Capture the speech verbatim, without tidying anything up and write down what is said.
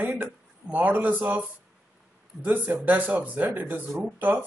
Modulus of this f dash of z, it is root of.